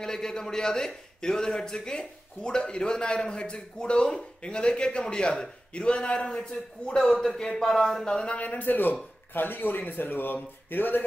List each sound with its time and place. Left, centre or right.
0.0 s a man's voice: centre
8.3 s a man's voice: left